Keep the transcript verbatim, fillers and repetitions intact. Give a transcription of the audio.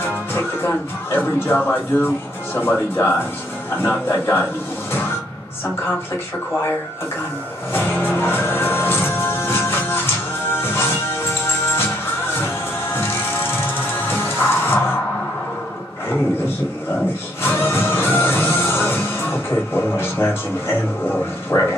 Take the gun. Every job I do, somebody dies. I'm not that guy anymore. Some conflicts require a gun. Hey, this is nice. Okay, what am I snatching and or grabbing?